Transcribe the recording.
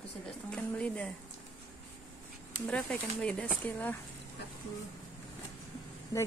Ikan belida. Berapa ikan belida sekilo? 40.